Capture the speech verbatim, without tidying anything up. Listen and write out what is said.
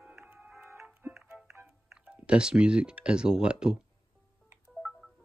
This music is lit though.